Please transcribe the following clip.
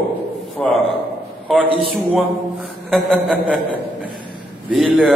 Wah, hot issue ah. Bila